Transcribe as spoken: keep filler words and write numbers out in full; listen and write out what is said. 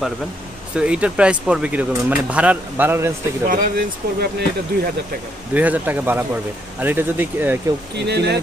পারবেন। তো এইটার প্রাইস পড়বে কিরকম, মানে ভাড়ার ভাড়ার রেঞ্জটা কিরকম? ভাড়ার রেঞ্জ পড়বে আপনার এটা দুই হাজার টাকা। দুই হাজার টাকা ভাড়া পড়বে। আর এটা যদি কেউ কিনে নেয়।